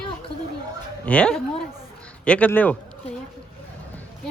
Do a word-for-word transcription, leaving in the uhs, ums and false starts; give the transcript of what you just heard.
હે, એક જ લેવો.